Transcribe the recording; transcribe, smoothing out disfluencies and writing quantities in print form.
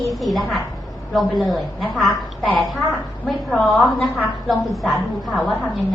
4 รหัสลงไปเลยนะคะ แต่ถ้าไม่พร้อมนะคะ ลองศึกษาดูค่ะว่าทำยังไง